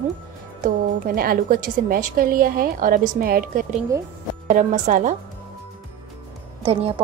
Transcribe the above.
हूँ। तो मैंने आलू को अच्छे से मैश कर लिया है और अब इसमें ऐड करेंगे गरम मसाला, धनिया।